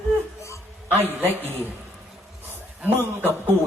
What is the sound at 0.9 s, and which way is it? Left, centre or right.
Speech, right.